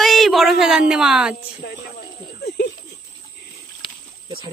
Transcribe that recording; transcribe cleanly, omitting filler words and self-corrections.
এই বড় সাজান্নে মাছ।